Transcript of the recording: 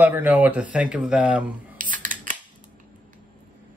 Ever know what to think of them.